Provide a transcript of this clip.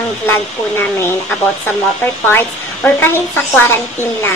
Vlog po namin about sa motor parts or kahit sa quarantine lang.